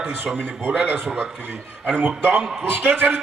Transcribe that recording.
स्वामींनी बोलायला सुरुवात केली आणि मुद्दाम कृष्णचरित्र.